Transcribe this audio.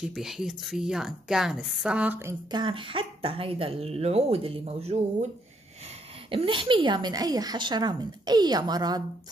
بيحيط فيها، إن كان الساق، إن كان حتى هيدا العود اللي موجود، منحميها من أي حشرة، من أي مرض.